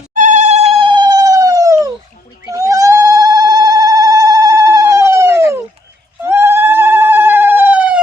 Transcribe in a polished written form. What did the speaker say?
তোমার মা কোথায় গেল? তোমার মা কোথায় গেল?